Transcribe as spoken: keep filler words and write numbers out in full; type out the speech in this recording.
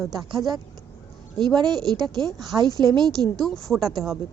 দেখা যাক, এইবারে এটাকে হাই ফ্লেমেই কিন্তু ফোটাতে হবে।